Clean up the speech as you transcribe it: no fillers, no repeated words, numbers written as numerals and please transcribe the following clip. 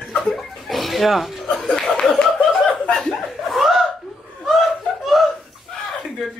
Yeah.